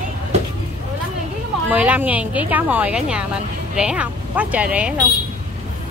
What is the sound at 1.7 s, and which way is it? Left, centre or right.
A woman's voice, centre.